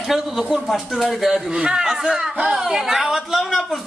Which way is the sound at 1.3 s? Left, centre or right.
Centre.